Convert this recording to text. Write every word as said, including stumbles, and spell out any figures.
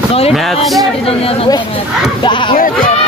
Match.